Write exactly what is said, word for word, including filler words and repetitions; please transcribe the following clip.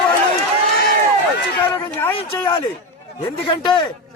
మత్స్యకారులకు న్యాయం చేయాలి. ఎందుకంటే.